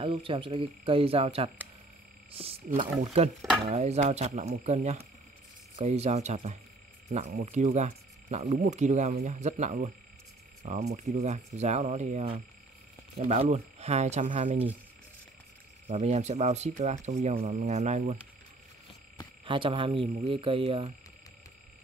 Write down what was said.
Giúp cho em sẽ là cái cây dao chặt nặng 1 cân. Đấy, dao chặt nặng 1 cân nhá. Cây dao chặt này nặng 1 kg, nặng đúng 1 kg luôn nhá, rất nặng luôn. Đó, 1 kg. Giá của nó thì em báo luôn 220.000. Và bên em sẽ bao ship cho bác trong video ngày hôm nay luôn. 220.000 một cái cây.